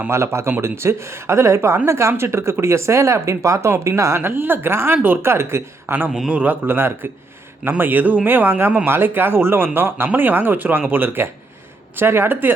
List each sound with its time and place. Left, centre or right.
0.1 s speech: right
4.2 s speech: right
6.1 s a man's voice: centre
6.3 s speech: right